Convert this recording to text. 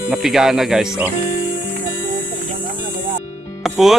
Napiga na guys, oh. Tapos.